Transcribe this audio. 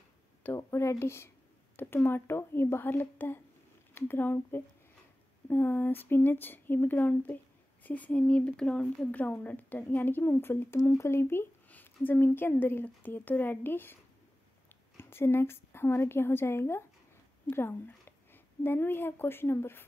तो रेडिश, तो टमाटो ये बाहर लगता है ग्राउंड पे, स्पिनच ये भी ग्राउंड पे, सीसेम ये भी ग्राउंड पे, ग्राउंडनट यानी कि मूंगफली, तो मूंगफली भी ज़मीन के अंदर ही लगती है। तो रेडिश से नेक्स्ट हमारा क्या हो जाएगा? Groundnut. Then we have question number